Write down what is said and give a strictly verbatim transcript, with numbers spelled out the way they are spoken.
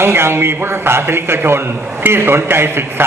ทั้งยังมีพุทธศาสนิกชนที่สนใจศึกษา